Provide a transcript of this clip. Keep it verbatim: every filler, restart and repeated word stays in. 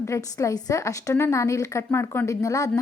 Bread slice ಅಷ್ಟನ್ನು ನಾನಿಲ್ಲಿ cut ಮಾಡ್ಕೊಂಡಿದ್ನಲ್ಲ, ಅದನ್ನ.